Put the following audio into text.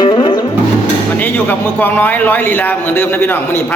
วันนี้อยู่กับมือกลองน้อยร้อยลีลาเหมือนเดิมนะพี่น้องมื้อนี้พ